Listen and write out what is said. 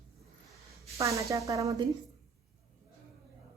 पानाच्या आकारामधील.